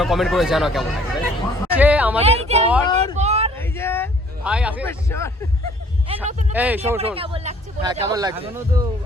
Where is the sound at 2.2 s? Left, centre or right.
Right.